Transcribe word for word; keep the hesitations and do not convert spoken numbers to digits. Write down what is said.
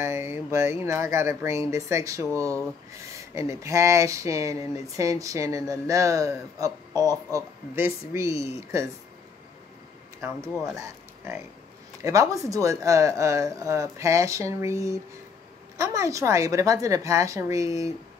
But, you know, I gotta bring the sexual and the passion and the tension and the love up off of this read, 'cause I don't do all that. Right? If I was to do a, a, a, a passion read, I might try it. But if I did a passion read,